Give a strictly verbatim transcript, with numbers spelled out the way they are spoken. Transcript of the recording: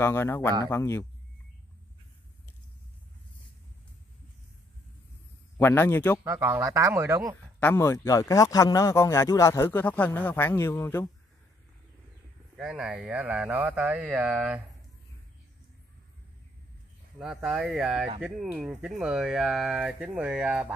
Con coi nó hoành nó khoảng nhiêu? Hoành nó nhiêu chút? Nó còn lại tám mươi đúng. tám mươi. Rồi cái thoát thân nó con nhà chú đo thử cái thoát thân nó khoảng nhiêu không chú? Cái này là nó tới nó tới chín chín mươi chín mươi bảy.